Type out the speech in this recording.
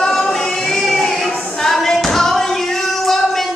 Me. I've been calling you up and